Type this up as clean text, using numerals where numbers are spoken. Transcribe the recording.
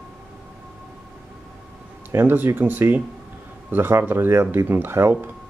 And as you can see, the hard reset didn't help.